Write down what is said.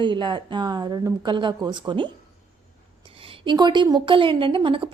ఇలా రెండు ముక్కలుగా కోసుకొని, ఇంకోటి ముక్కలు ఏంటంటే మనకు